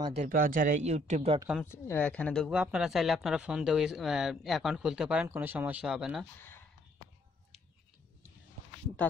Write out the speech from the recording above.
আমাদের ব্রাউজারে youtube.com এখানে দেখবো। আপনারা চাইলে আপনারা ফোন দিয়েও অ্যাকাউন্ট খুলতে পারেন, কোনো সমস্যা হবে না।